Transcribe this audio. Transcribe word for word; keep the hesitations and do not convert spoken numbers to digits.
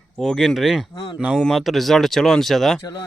ಹೋಗಿನ್ರಿ. ಹ್ಞೂ. ನಮ್ಗೆ ಮಾತ್ರ ರಿಸಲ್ಟ್ ಚಲೋ ಅನ್ಸ್ಯದ. ಚಲೋ.